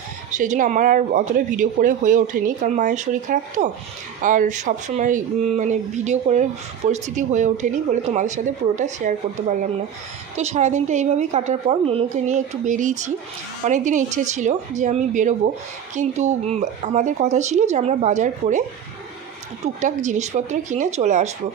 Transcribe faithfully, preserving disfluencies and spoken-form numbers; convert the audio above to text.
সেই জন্য আমার আর অতটা ভিডিও করে হয়ে ওঠেনি, কারণ মায়ের শরীর খারাপ তো, আর সব সময় মানে ভিডিও করে পরিস্থিতি হয়ে ওঠেনি বলে তোমাদের সাথে পুরোটা শেয়ার করতে পারলাম না। তো সারাদিনটা এইভাবেই কাটার পর মনুকে নিয়ে একটু বেরিয়েছি। অনেক দিনের ইচ্ছে ছিল যে আমি বেরোবো, কিন্তু আমাদের কথা ছিল যে আমরা বাজার করে টুকটাক জিনিসপত্র কিনে চলে আসবো।